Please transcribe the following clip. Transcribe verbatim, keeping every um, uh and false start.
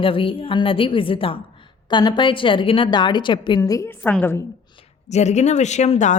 సంఘవి అన్నది విజిత. తనపై జరిగిన దాడి చెప్పింది సంఘవి. జరిగిన విషయం.